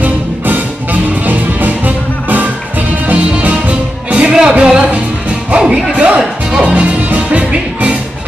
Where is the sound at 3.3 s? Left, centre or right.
Right.